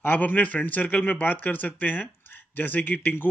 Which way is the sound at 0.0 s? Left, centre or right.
Left.